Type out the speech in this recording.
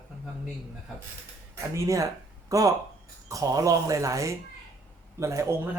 ค่อนข้างนิ่งนะครับ อันนี้เนี่ยก็ขอลองหลาย ๆ หลาย ๆ องค์นะครับ